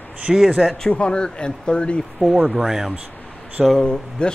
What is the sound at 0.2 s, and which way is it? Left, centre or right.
Speech, centre.